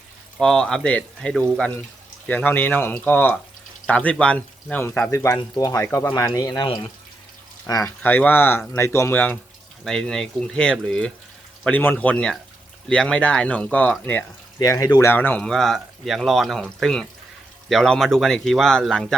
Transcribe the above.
ก็อัปเดตให้ดูกันเพียงเท่านี้นะผมก็ 30 วันนะผม30 วันตัวหอยก็ประมาณนี้นะผม ใครว่าในตัวเมืองในกรุงเทพหรือปริมณฑลเนี่ย เลี้ยงไม่ได้นะผมก็เนี่ยเลี้ยงให้ดูแล้วนะผมว่าเลี้ยงรอดนะผมซึ่ง เดี๋ยวเรามาดูกันอีกทีว่าหลังจาก